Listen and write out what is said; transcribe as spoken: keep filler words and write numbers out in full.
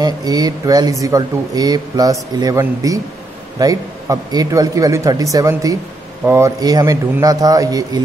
A twelve is equal to A plus eleven D, right. अब ए twelve की value thirty seven थी और ए हमें ढूंढना था, ये।